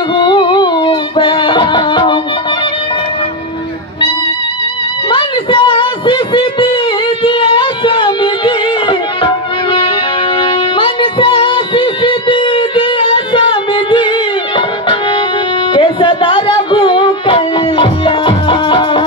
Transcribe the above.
हूँ। मन से आशीष दीजिए स्वामी जी, मन से आशीष दीजिए स्वामी जी, के सदा रघु कल्याण।